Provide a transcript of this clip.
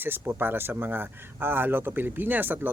Po para sa mga Lotto Pilipinas at Lotto.